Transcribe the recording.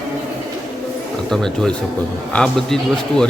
તમે જોઈ શકો છો, આ બધી જ વસ્તુ.